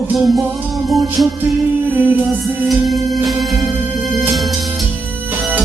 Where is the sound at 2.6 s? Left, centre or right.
Centre.